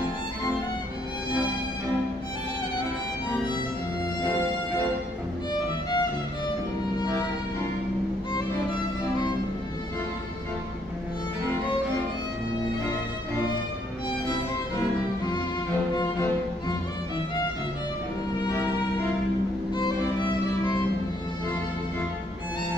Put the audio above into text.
(no speech)